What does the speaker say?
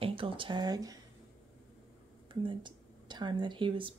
Ankle tag from the time that he was